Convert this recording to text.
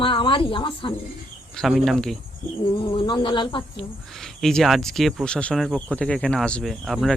আমারই, আমার স্বামী। স্বামীর নাম কি? নন্দলাল পাত্র। এই যে আজকে প্রশাসনের পক্ষ থেকে এখানে আসবে, আপনারা